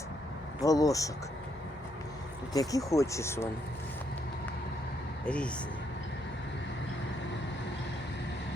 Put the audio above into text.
Волошок. Тут які хочеш вони. Різні.